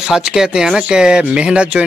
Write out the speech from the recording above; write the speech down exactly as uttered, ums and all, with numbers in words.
सच कहते हैं ना कि मेहनत जो।